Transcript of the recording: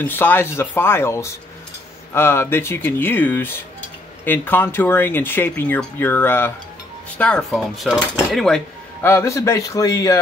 And sizes of files that you can use in contouring and shaping your styrofoam. So anyway, this is basically